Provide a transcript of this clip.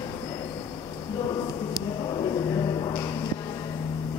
2, 0, 1.